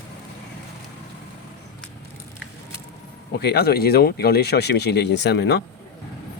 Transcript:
Okay အဲ့ဆိုအရင်ဆုံးဒီကောင်လေး short ရှိမရှိလေးအရင်စမ်းမယ်နော်။